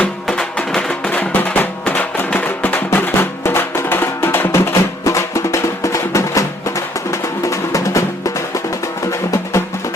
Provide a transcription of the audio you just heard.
(no speech)